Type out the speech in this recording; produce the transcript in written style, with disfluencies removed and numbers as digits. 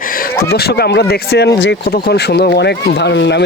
তো দর্শক, আমরা দেখছেন যে কতক্ষণ সুন্দর অনেক নামে।